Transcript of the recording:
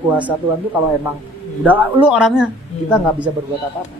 Kuasa Tuhan tuh kalau emang udah lu orangnya, kita nggak bisa berbuat apa-apa.